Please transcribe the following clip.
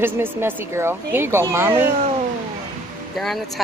Here's Miss Messy Girl. Here you go, Mommy. They're on the top.